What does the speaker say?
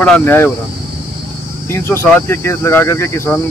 बड़ा अन्याय हो रहा था। 307 के केस लगा करके किसान।